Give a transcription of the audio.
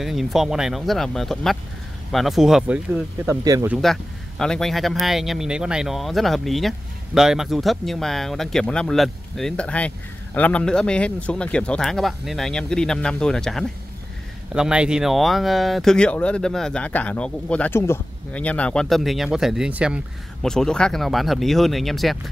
Nhìn form con này nó cũng rất là thuận mắt và nó phù hợp với cái tầm tiền của chúng ta. Loanh quanh 220 anh em mình lấy con này nó rất là hợp lý nhé. Đời mặc dù thấp nhưng mà đăng kiểm một năm một lần, đến tận 5 năm nữa mới hết xuống đăng kiểm 6 tháng các bạn. Nên là anh em cứ đi 5 năm thôi là chán này. Dòng này thì nó thương hiệu nữa, đâm là giá cả nó cũng có giá chung rồi. Anh em nào quan tâm thì anh em có thể đi xem một số chỗ khác nó bán hợp lý hơn thì anh em xem.